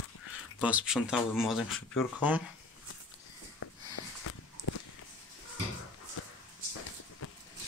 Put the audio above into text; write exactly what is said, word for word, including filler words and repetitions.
Posprzątałem młodym przepiórką.